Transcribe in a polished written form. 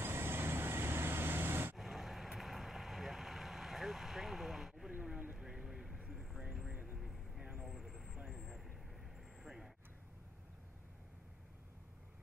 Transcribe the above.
Yeah, I heard the train going. Nobody around the granary. You can see the granary, and then you can pan over to the thing and have the train.